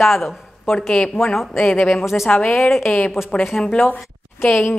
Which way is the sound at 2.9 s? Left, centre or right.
Left.